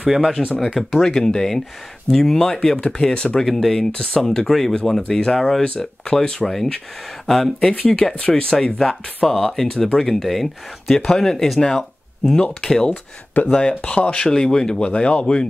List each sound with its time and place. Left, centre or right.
0.0 s speech: centre
1.0 s speech: centre
3.4 s speech: centre
3.9 s speech: left; by 7.8 s centre
7.9 s speech: left
8.7 s speech: centre
12.6 s speech: centre
12.9 s speech: left
13.5 s speech: left